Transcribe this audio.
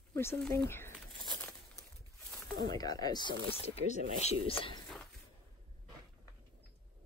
Or something. Oh my god, I have so many stickers in my shoes.